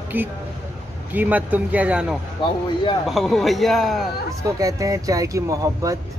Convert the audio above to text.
की कीमत तुम क्या जानो बाबू भैया, बाबू भैया। इसको कहते हैं चाय की मोहब्बत।